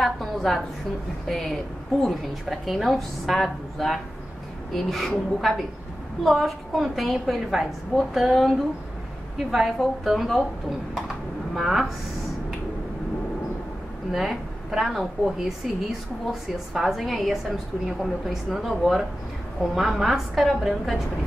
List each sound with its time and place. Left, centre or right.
0.0 s a sound: centre
1.3 s a woman's voice: centre
11.5 s a woman's voice: centre
14.1 s a woman's voice: centre